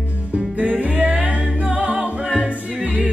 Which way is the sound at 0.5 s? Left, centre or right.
Right.